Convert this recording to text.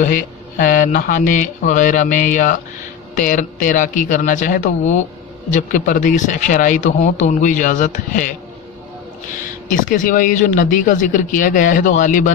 है नहाने वगैरह में या तैराकी करना चाहे तो वो जबकि पर्दे की शराइत हो तो उनको इजाज़त है। इसके सिवा ये जो नदी का ज़िक्र किया गया है तो ग़ालिबन।